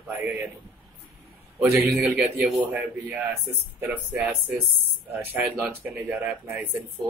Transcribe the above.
पाएगा या नहीं। और जो अगली निकल के आती है वो है भैया Asus की तरफ से। Asus शायद लॉन्च करने जा रहा है अपना Zenfone।